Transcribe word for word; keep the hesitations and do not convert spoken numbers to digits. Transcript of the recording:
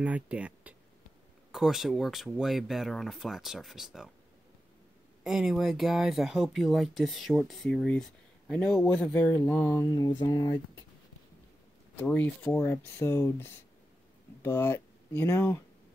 Like that. Of course, it works way better on a flat surface, though. Anyway, guys, I hope you liked this short series. I know it wasn't very long. It was only like three, four episodes. But, you know,